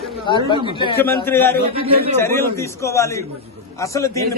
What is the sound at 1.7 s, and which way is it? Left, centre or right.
Speech, centre.